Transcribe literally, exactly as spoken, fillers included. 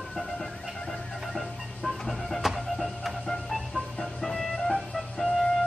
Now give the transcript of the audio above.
(no speech)